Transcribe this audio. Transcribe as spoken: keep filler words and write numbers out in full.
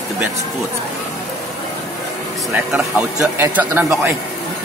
The best food. Is lekker, 好吃, ecok tenan pokoknya.